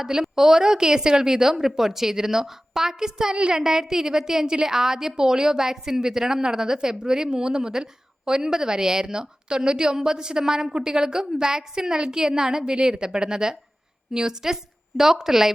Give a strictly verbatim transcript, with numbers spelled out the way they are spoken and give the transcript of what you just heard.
ഓരോ കേസുകൾ വീതവും റിപ്പോർട്ട് ചെയ്തിരുന്നു. പാകിസ്ഥാനിൽ രണ്ടായിരത്തി ഇരുപത്തിയഞ്ചിലെ ആദ്യ പോളിയോ വാക്സിൻ വിതരണം നടന്നത് ഫെബ്രുവരി മൂന്ന് മുതൽ ഒൻപത് വരെയായിരുന്നു. തൊണ്ണൂറ്റി ഒമ്പത് ശതമാനം കുട്ടികൾക്കും വാക്സിൻ നൽകിയെന്നാണ് വിലയിരുത്തപ്പെടുന്നത്. News desk, doctor live.